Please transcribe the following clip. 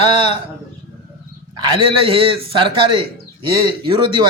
आलेलं हे सरकार आहे, हे विरोधी.